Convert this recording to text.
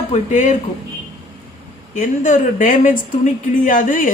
போயிட்டே இருக்கும். எந்த ஒரு டேமேஜ், துணி கிழியாது.